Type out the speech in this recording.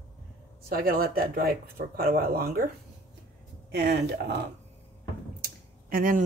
So I gotta let that dry for quite a while longer. And then